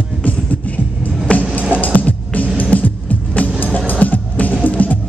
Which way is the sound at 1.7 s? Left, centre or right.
Left.